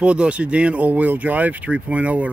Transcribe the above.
Four-door sedan, all-wheel drive, 3.0.